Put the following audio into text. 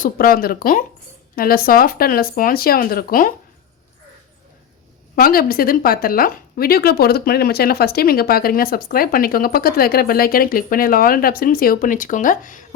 சூப்பராக வந்திருக்கும். நல்லா சாஃப்டாக நல்லா ஸ்பான்சியாக வந்திருக்கும். வாங்க எப்படி செய்யுதுன்னு பார்த்துடலாம். வீடியோக்குள்ளே போகிறதுக்கு முன்னாடி நம்ம channel first time நீங்கள் பார்க்குறீங்கன்னா சப்ஸ்கிரைப் பண்ணிக்கோங்க. பக்கத்தில் இருக்கிற பெல் ஐக்கானை கிளிக் பண்ணி அதில் ஆல் ஆப்ஷனும் சேவ் பண்ணி வச்சுக்கோங்க.